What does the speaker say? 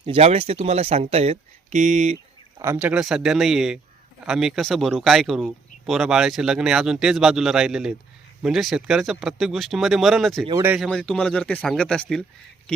ज्यावेळेस ते तुम्हाला सांगतायत की आमच्याकडे सध्या नाही आहे, आम्ही कसं भरू, काय करू, पोरा बाळाचे लग्न आहे, अजून तेच बाजूला राहिलेले आहेत. म्हणजे शेतकऱ्याचं प्रत्येक गोष्टीमध्ये मरणच आहे. एवढ्या याच्यामध्ये तुम्हाला जर ते सांगत असतील की.